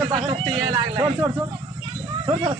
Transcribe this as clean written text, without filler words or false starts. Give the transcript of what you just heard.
सोड सोड सोड सोड.